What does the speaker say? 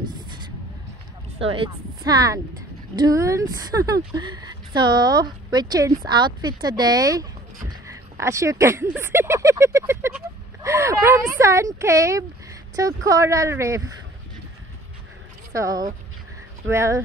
So it's sand dunes. So we changed outfit today, as you can see, from sand cave to coral reef. So well,